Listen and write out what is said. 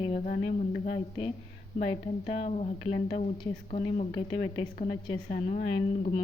లేవగానే ముందుగా అయితే బయటంతా వాకిలంతా ఊడ్చేసుకొని ముగ్గు అయితే పెట్టేసుకొని వచ్చేసాను. అండ్ గుమ్మం.